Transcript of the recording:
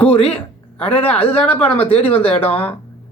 கூறி, அடடா அதுதானப்பா நம்ம தேடி வந்த இடம்.